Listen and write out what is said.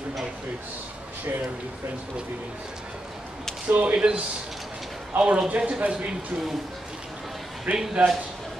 Outfits, share with Friends for Obedience. So it is, our objective has been to bring that